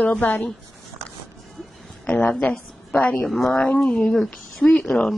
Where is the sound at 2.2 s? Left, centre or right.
Left.